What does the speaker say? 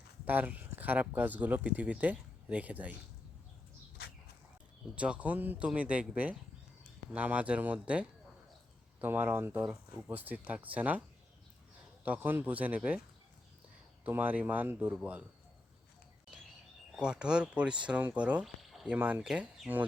তার খারাপ কাজগুলো পৃথিবীতে রেখে যায়। যখন তুমি দেখবে নামাজের মধ্যে তোমার অন্তর উপস্থিত থাকছে না, তখন বুঝে নেবে তোমার ইমান দুর্বল। কঠোর পরিশ্রম করো ইমানকে।